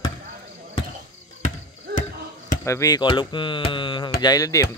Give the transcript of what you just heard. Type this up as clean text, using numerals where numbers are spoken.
Bởi vì có lúc dây lên điểm.